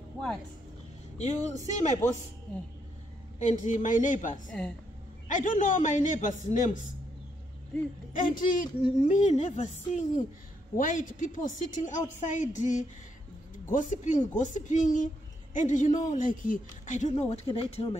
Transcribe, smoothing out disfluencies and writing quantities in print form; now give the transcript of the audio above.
What? You see my boss and my neighbors. I don't know my neighbors' names. And me never seeing white people sitting outside gossiping, gossiping. And like, I don't know what can I tell my